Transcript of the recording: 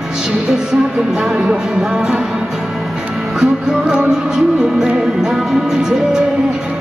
小さくなるような心に夢なんて。